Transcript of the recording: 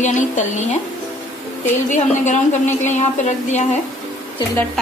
नहीं तलनी है। तेल भी हमने गरम करने के लिए यहाँ पे रख दिया है। Till that.